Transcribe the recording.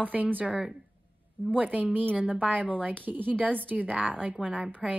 things are, what they mean in the Bible. Like he does do that. Like when I pray.